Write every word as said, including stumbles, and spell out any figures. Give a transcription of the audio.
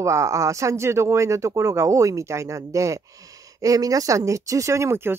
はさんじゅうど超えのところが多いみたいなんで、えー、皆さん熱中症にも気を